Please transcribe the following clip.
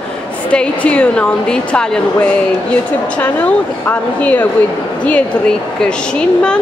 Stay tuned on the Italian Way YouTube channel. I'm here with Dietrich Schinman.